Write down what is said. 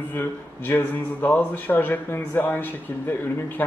Cihazınızı daha hızlı şarj etmenizi, aynı şekilde ürünün